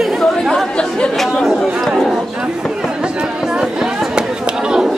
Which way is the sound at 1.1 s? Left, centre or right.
Centre.